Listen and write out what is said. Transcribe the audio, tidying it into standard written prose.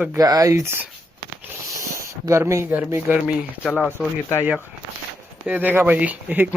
Guys, गर्मी गर्मी गर्मी. चला, असो येता एक. हे देखा भाई, एक.